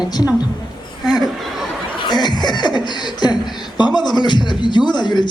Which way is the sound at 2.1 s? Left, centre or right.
Left.